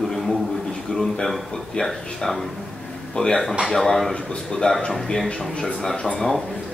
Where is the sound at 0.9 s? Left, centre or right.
Left.